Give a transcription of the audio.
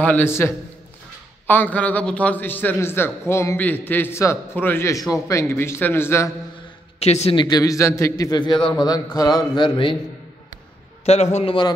İhalesi. Ankara'da bu tarz işlerinizde kombi, tesisat, proje, şofben gibi işlerinizde kesinlikle bizden teklif ve fiyat almadan karar vermeyin. Telefon numaram.